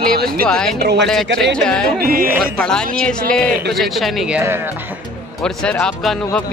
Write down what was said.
Syllabus तो आया नहीं, बड़े अच्छे अच्छे आए और पढ़ा नहीं है इसलिए कुछ अच्छा नहीं गया। और सर आपका अनुभव?